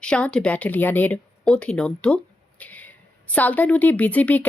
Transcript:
60 ব্যাটালিয়নের অধীনস্থ সালদা নদী বিজিবি।